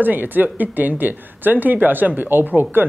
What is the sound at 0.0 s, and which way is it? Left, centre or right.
Speech, right.